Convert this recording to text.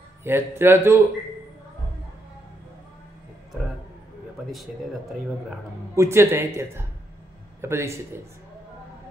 यत्र तु यत्र व्यपदिश्यते तत्रैव ग्रहणम् उच्यते इत्यर्थः। व्यपदिश्यते।